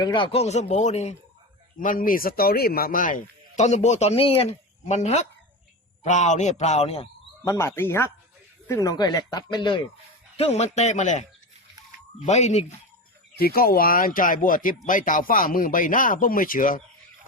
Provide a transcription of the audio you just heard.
รื่องราวของส้มโอนี่ มันมีสตอรี่มากมาย ต้นส้มโอต้นนี้มันหัก พร้าวเนี่ย มันมาตีหัก ถึงน้องไข่เล็กตัดไปเลย ถึงมันแตกมาเลย ใบนี่ที่เขาว่าใช้บัวทิพย์ ใบเท่าฝ่ามือ ใบหนา ผมไม่เชื่อ